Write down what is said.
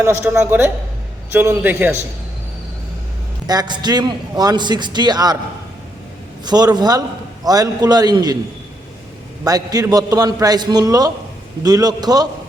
নষ্ট না করে চলুন দেখে আসি। Xtreme 160R, 4 valve oil cooler engine। বাইকটির বর্তমান প্রাইস মূল্য 2 লক্ষ।